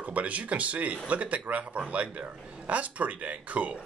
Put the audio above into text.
But as you can see, look at the grasshopper leg there. That's pretty dang cool.